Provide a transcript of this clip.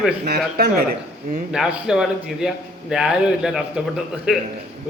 നഷ്ടം വരും. National award ചെറിയ ന്യായമില്ല നഷ്ടപ്പെട്ടത്.